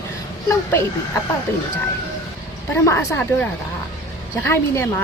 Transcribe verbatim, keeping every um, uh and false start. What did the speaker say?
နှုတ်ပိတ်ပြီးအပေါက်ပိတ်နေကြတယ်။ပထမအစပြောတာကရခိုင်ပြည်နယ်မှာ။